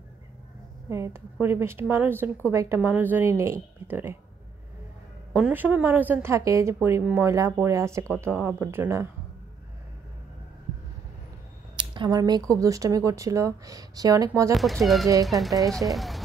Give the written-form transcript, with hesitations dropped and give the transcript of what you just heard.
এই তো পরিবেশটা, মানুষজন খুব একটা মানুষজনই নেই ভিতরে। অন্য সময় মানুষজন থাকে, যে ময়লা পড়ে আছে, কত আবর্জনা। আমার মেয়ে খুব দুষ্টামি করছিল, সে অনেক মজা করছিল যে এখানটায় এসে।